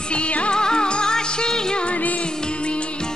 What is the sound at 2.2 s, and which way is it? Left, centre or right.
Music, left.